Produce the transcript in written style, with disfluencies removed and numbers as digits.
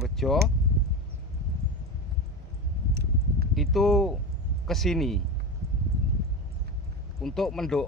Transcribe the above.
Rejo itu ke sini untuk